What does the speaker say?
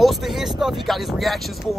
Most of his stuff, he got his reactions for.